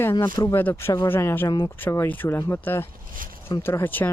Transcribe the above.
Na próbę do przewożenia, żebym mógł przewozić ule, bo te są trochę ciężkie.